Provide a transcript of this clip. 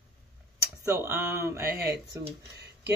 So I had to get